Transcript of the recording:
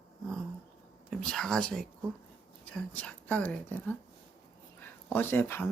좀 작아져 있고, 작다 그래야 되나? 어제 밤.